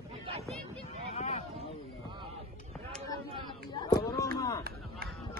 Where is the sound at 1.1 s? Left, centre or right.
Centre.